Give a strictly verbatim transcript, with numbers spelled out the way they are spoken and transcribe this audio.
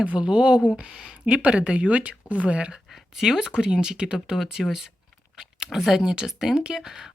вологу і передають уверх. Ці ось корінчики, тобто ці ось задні частинки,